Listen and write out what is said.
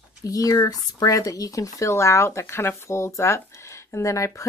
year spread that you can fill out that kind of folds up. And then I put